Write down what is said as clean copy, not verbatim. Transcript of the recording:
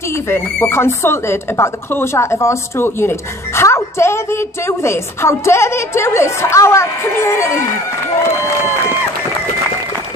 Stephen were consulted about the closure of our stroke unit. How dare they do this? How dare they do this to our community?